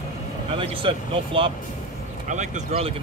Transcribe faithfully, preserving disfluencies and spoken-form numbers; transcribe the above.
And like you said, no flop. I like this garlic in